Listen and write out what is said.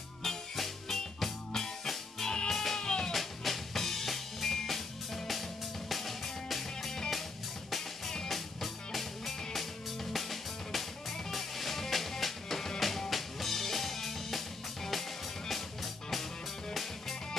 (no speech)